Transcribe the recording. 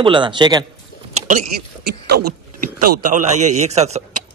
बोला था shake hand. अरे इतना उतावला ये एक साथ।